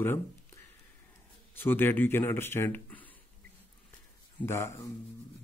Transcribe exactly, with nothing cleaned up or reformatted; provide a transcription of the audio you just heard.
So that you can understand the.